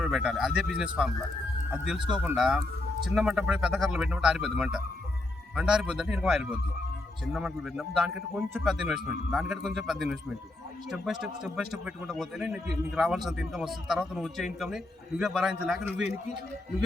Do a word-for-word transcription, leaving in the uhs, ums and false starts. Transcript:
పెట్టాలి. అదే business formula. అది తెలుసుకోకుండా చిన్న మంట పెద్ద కర్రలు పెట్టినప్పుడు ఆరిపోద్ది మంట. మంట ఆరిపోద్ది అంటే ఇన్కమ్ ఆరిపోద్ది. చిన్న మంటలు పెట్టినప్పుడు దానికంటే కొంచెం పెద్ద ఇన్వెస్ట్మెంట్, దానికంటే కొంచెం పెద్ద investment, step by step step by step పెట్టుకుంటూ పోతేనే నీకు నీకు రావాల్సినంత ఇన్కమ్ వస్తుంది. తర్వాత నువ్వు వచ్చే ఇన్కమ్ని నువ్వే భరాయించలేక నువ్వే ఎనికి నువ్వే.